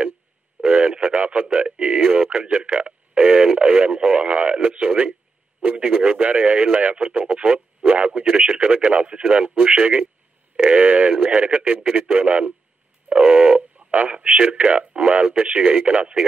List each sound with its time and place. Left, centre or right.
0.6 s a sound: right
2.3 s speech: right
4.6 s speech: right
6.0 s speech: right
8.5 s speech: right
8.9 s speech: right
13.7 s speech: right